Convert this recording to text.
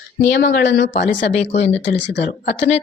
ನಿಯಮಗಳನ್ನು ಪಾಲಿಸಬೇಕು ಎಂದು ತಿಳಿಸಿದರು. 10ನೇ.